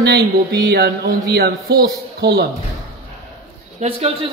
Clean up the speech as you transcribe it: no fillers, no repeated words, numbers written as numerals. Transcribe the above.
Name will be on the fourth column. Let's go to